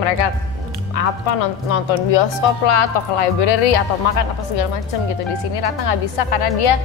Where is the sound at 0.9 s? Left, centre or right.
Left.